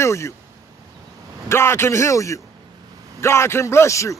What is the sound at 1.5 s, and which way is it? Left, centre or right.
A man's voice, left.